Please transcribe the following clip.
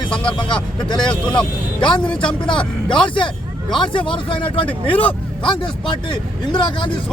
ఈ సందర్భంగా తెలియజేస్తున్నాం. గాంధీని చంపిన గాడ్సే వారసులైనటువంటి మీరు కాంగ్రెస్ పార్టీ ఇందిరాగాంధీ.